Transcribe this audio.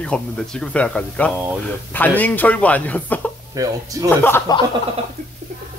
없는데 지금 생각하니까. 어이없어. 단잉 철구 아니었어? 걔 억지로 했어.